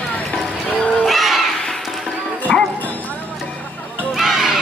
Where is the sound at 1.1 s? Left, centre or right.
Centre.